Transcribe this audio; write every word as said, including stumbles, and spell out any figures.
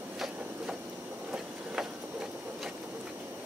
(no speech)